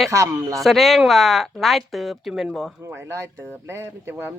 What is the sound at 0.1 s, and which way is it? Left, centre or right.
Speech, right.